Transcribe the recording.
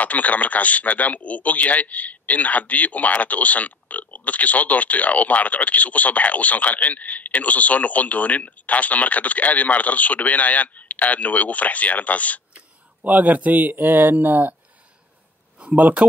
Xisaabtami kara markaas, maadaama uu og yahay in haddii maaragtay uusan dadkii soo doortay oo maaragtay codkiisa uu kusoo baxay uusan qancin, in uusan soo noqon doonin. Taasna marka dadka aad maaragtay arrinta soo dhaweynayaan, aadna way ugu faraxsan yahay arrintaas. Waa gartay, bal ka.